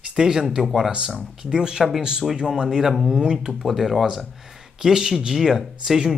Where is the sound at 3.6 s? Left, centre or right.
Centre.